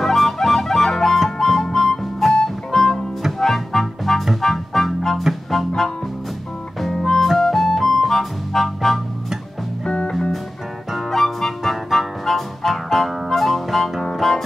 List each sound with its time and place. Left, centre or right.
0.0 s music: centre
6.9 s music: centre
9.8 s music: left
11.0 s music: centre